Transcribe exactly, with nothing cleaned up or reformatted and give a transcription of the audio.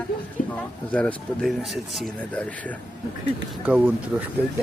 Зараз подивимося ціни далі. Кавун трошки йде.